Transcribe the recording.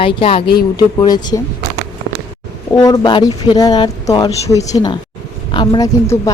বাইকে আগেই উঠে পড়েছে। ওর বাড়ি ফেরার আর তর সইছে না। আমরা কিন্তু।